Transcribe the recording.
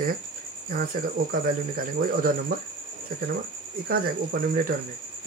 यहाँ से अगर ओ का वैल्यू निकालेंगे, वही other number second number, ये कहाँ जाएगा? ऊपर न्यूमरेटर में।